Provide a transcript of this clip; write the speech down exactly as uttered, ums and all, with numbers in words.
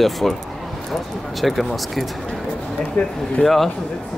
Sehr voll. Checken, was geht. Ja.